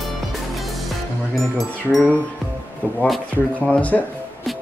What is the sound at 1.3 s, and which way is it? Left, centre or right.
Speech, centre.